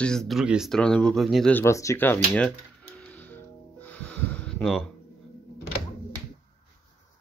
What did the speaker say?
Z drugiej strony, bo pewnie też was ciekawi, nie? No.